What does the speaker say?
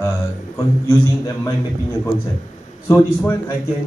Using the mind mapping concept. So this one I can.